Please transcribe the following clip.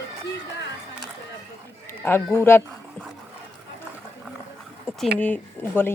আর গুড় আর চিনি গলে।